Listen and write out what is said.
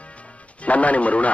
ನನ್ನ ನಿಮ್ಮ ಋಣ.